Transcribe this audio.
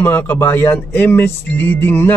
Mga kabayan, misleading na.